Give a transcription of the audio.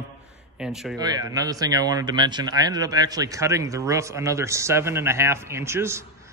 And show you. Oh yeah, another thing I wanted to mention, I ended up actually cutting the roof another 7.5 inches.